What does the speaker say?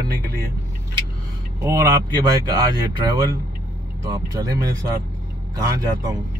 करने के लिए। और आपके भाई का आज है ट्रैवल, तो आप चले मेरे साथ, कहाँ जाता हूँ।